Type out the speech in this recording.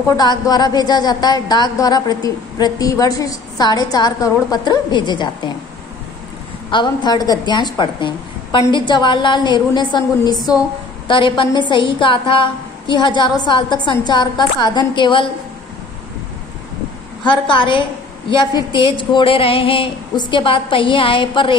को डाक द्वारा भेजा जाता है। डाक द्वारा प्रति वर्ष 4.5 करोड़ पत्र भेजे जाते हैं। अब हम थर्ड गद्यांश पढ़ते हैं। पंडित जवाहरलाल नेहरू ने सन 1953 में सही कहा था कि हजारों साल तक संचार का साधन केवल हर कारें या फिर तेज घोड़े रहे हैं। उसके बाद पहिए आए, पर।